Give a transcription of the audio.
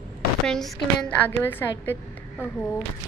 Friends, इसकी मैं आगे वाली साइड पे, ओहो।